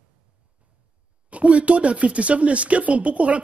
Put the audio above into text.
We were told that 57 escaped from Boko Haram.